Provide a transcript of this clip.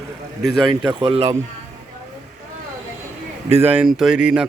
ডিজাইনটা করলাম। ডিজাইন তৈরি না।